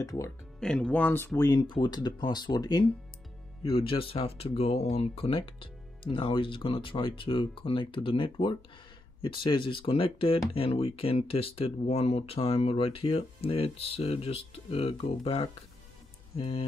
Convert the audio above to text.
Network. And once we input the password in, you just have to go on connect. Now it's gonna try to connect to the network. It says it's connected, and we can test it one more time right here. Let's just go back.